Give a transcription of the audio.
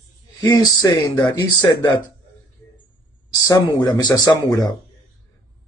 He's saying that, he said that Samuda, Mr. Samuda,